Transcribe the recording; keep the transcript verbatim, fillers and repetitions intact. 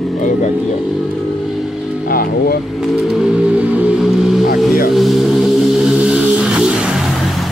Olha o lugar aqui, ó. A rua. Aqui, ó.